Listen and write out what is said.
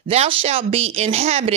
Thou shalt be inhabited.